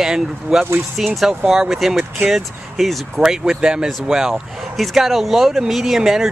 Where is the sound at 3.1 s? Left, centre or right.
Centre.